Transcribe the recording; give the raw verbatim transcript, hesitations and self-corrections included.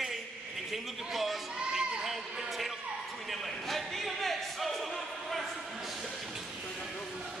They came looking for us. They went home with their tails between their legs. Hey, D M X, shut your mouth.